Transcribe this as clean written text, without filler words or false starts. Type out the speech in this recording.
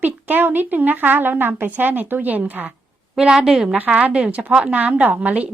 ปิดแก้วนิดนึงนะคะ แล้วนำไปแช่ในตู้เย็นค่ะ เวลาดื่มนะคะ ดื่มเฉพาะน้ำดอกมะลิ